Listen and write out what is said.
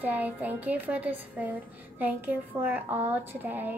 Day. Thank you for this food. Thank you for all today.